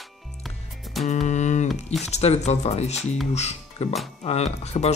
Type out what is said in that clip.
I w 4-2-2, jeśli już chyba. A chyba,